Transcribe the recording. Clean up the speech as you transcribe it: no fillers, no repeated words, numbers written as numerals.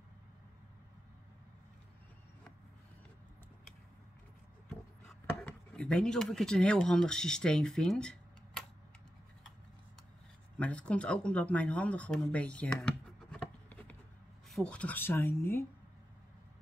Ik weet niet of ik het een heel handig systeem vind. Maar dat komt ook omdat mijn handen gewoon een beetje vochtig zijn nu.